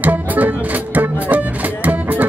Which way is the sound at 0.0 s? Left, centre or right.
Right.